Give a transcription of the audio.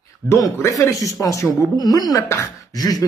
Donc référé suspension boobu mën na tax juge bi.